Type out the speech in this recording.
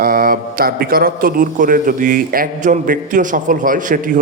তার বেকারত্ব দূর করে যদি একজন ব্যক্তিও সফল হয়, সেটি।